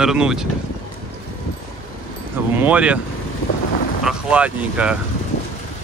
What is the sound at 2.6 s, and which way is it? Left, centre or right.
Speech, centre.